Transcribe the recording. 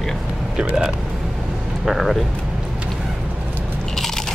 Give me that. All right, ready?